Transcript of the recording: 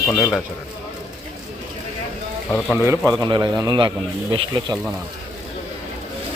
11,000 రాశారు. 11,000, 11,500 దాకా ఉంది. బెస్ట్లో చల్దనాలు.